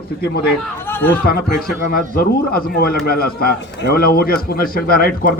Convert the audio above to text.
स्थितीमध्ये पोहोचताना प्रेक्षकांना जरूर अजमवायला मिळाला असता. यावेळेला ओजस पुन्हा एकदा राईट कॉर्नर.